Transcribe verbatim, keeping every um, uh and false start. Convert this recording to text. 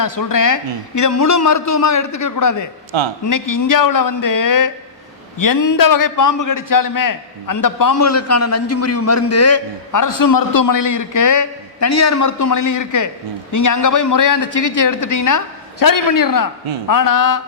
நான் சொல்றேன், இதை முழு மருத்துவமாக எடுத்துக்க கூடாது. ஆ. இன்னைக்கு இந்தியாவில் வந்து எந்த வகை பாம்பு கடிச்சாலுமே அந்த பாம்புகளுக்கான நஞ்சு முறிவு மருந்து அரசு மருத்துவமனையிலும் இருக்கு, தனியார் மருத்துவமனையிலும் இருக்கு. நீங்க அங்க போய் முறையா அந்த சிகிச்சை எடுத்துட்டீங்கன்னா சரி பண்ணிடலாம். ஆனா.